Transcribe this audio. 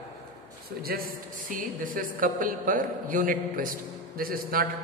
So just see, this is couple per unit twist. This is not